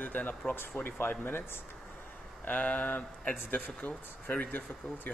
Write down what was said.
It in approx 45 minutes. It's difficult, very difficult. You